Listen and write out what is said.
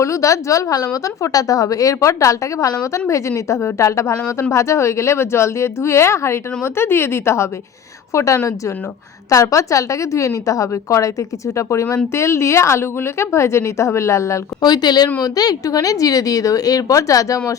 হলুদ আর জল ভালো মতন ফোটাতে হবে। এরপর ডালটাকে ভালো মতন ভেজে নিতে হবে। ডালটা ভালো মতন ভাজা হয়ে গেলে এবার জল দিয়ে ধুয়ে হাঁড়িটার মধ্যে দিয়ে দিতে হবে ফোটানোর জন্য। তারপর চালটাকে ধুয়ে নিতে হবে। কড়াইতে কিছুটা পরিমাণ তেল দিয়ে আলুগুলোকে ভেজে নিতে হবে লাল লাল করে। ওই তেলের মধ্যে একটুখানি জিরে দিয়ে দেবো। এরপর যা যা মশলা।